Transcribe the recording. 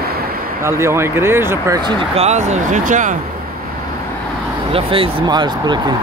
Ali é uma igreja pertinho de casa. A gente já fez imagens por aqui.